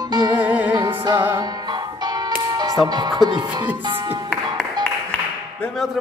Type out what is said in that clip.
Belleza. Está un poco difícil. Deme otro.